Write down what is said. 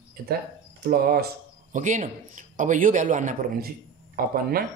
यता प्लस हो कि होइन? अब यो भ्यालु हान्न पऱ्यो भनेपछि अपनमा।